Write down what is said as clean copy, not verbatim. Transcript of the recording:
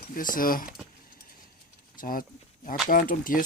그래서 자, 약간 좀 뒤에.